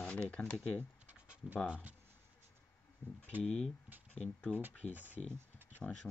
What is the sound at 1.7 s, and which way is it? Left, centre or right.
Speech, right.